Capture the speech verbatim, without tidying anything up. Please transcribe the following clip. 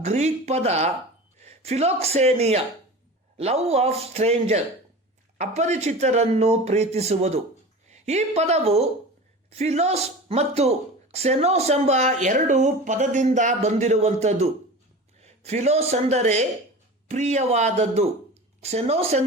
Greek ಪದ ಫಿಲೋಕ್ಸೇನಿಯಾ, love of stranger, ಅಪರಿಚಿತರನ್ನು ಪ್ರೀತಿಸುವುದು. ಈ ಪದವು ಫಿಲೋಸ್ ಮತ್ತು ಕ್ಸೆನೋಸ್ ಎಂಬ ಎರಡು ಪದದಿಂದ ಬಂದಿರುವಂಥದ್ದು. ಫಿಲೋಸ್ ಅಂದರೆ ಪ್ರಿಯವಾದದ್ದು, ಕ್ಸೆನೋಸ್.